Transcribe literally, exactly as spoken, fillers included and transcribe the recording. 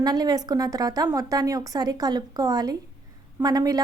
జొన్నల్ని వేసుకున్న తర్వాత మొత్తాన్ని ఒకసారి కలుపుకోవాలి. మనం ఇలా.